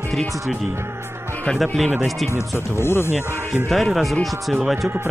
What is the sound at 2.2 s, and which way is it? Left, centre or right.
Speech, left.